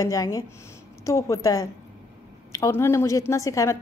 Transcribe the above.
जाएंगे तो होता है। और उन्होंने मुझे इतना सिखाया, मैं।